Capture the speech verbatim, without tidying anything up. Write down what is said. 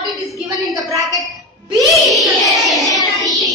It is given in the bracket? B intersection C.